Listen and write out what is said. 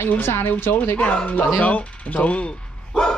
Anh uống sàn hay uống trấu thì thấy cái nào lợi thế hơn? Trấu.